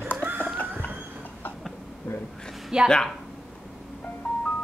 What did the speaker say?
Ready? Yeah. Yeah.